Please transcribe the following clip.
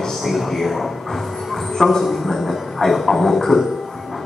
Still here. 双喜临门的还有奥莫克。